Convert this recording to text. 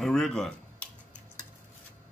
Real good.